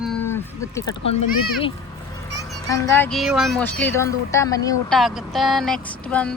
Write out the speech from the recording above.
ಬುತ್ತಿ ಕಟ್ಕೊಂಡು ಬಂದಿದ್ವಿ. ಹಾಗಾಗಿ ಒಂದು ಮೋಸ್ಟ್ಲಿ ಇದೊಂದು ಊಟ ಮನೆ ಊಟ ಆಗುತ್ತೆ. ನೆಕ್ಸ್ಟ್ ಬಂದು.